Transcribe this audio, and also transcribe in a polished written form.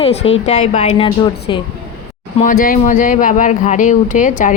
সেইটাই বায়না ধরছে। মজায় মজায় বাবার ঘাড়ে উঠে।